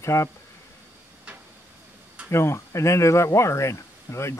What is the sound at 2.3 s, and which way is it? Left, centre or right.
Speech, left.